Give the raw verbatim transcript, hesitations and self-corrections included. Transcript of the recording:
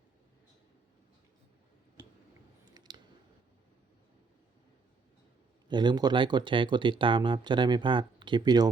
อย่าลืมกดไลค์กดแชร์กดติดตามนะครับ จะได้ไม่พลาดคลิปวิดีโอ